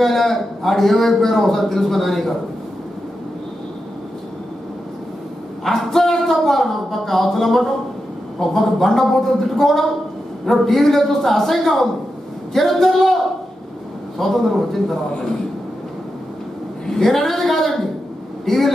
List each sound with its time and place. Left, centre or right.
0.0 s speech: centre
5.6 s speech: centre
17.0 s speech: centre